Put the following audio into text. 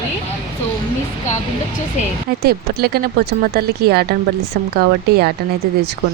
So miss కాకుండా చూసేయండి. అయితే ఎప్పటికైనా పోచమ్మ తల్లికి యాటను బలిస్తాం కాబట్టి యాటనైతే తెచ్చుకున్నాం.